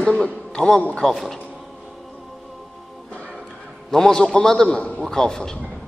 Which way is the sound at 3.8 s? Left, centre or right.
Centre.